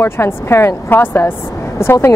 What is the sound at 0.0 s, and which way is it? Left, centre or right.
A woman's voice, left.